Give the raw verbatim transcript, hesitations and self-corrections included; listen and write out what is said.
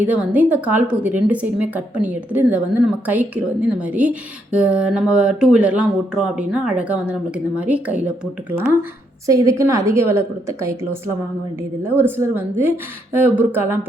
இதை வந்து இந்த கால் பகுதி ரெண்டு சைடுமே கட் பண்ணி எடுத்துகிட்டு இதை வந்து நம்ம கைக்கு வந்து இந்த மாதிரி நம்ம டூ வீலர்லாம் ஓட்டுறோம் அப்படின்னா அழகாக வந்து நம்மளுக்கு இந்த மாதிரி கையில் போட்டுக்கலாம். ஸோ இதுக்குன்னு அதிக விலை கொடுத்து கை க்ளோஸ்லாம் வாங்க வேண்டியதில்லை. ஒரு சிலர் வந்து புர்காலாம்.